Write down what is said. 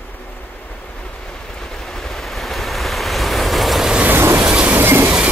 (no speech)